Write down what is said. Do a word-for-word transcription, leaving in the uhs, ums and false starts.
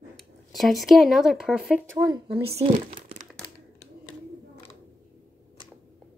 Did I just get another perfect one? Let me see.